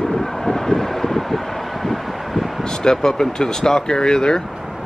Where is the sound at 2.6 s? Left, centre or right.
Centre.